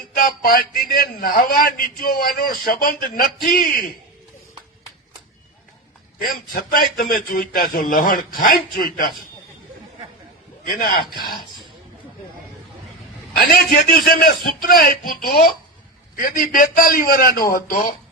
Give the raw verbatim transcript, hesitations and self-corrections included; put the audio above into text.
જનતા પાર્ટીને નાહવા નીચોવાનો સંબંધ નથી. તેમ છતાંય તમે જોઈતા છો, લહણ ખાઈ જોઈતા છો એના આઘાત. અને જે દિવસે મેં સૂત્ર આપ્યું હતું તે દી બેતાલી વરાનો હતો.